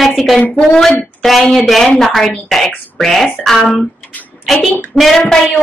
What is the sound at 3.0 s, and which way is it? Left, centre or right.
Speech, centre.